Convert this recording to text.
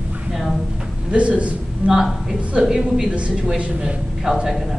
Now, this is not, it would be the situation at Caltech and